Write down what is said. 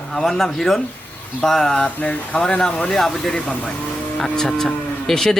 আমার নাম হিরণ, বা আপনার খামারের নাম হলে আবিদ ডেয়ারি ফার্ম ভাই। আচ্ছা আচ্ছা, এসে।